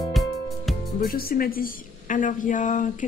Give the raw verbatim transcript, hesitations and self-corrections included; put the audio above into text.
Bonjour, c'est Madi. Alors, il y a